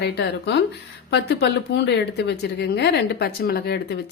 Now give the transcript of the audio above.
கரெக்டாக இருக்கும். 10 பல்லு பூண்டு எடுத்து வச்சிருக்கேங்க. 2 பச்சை மிளகாய் எடுத்து.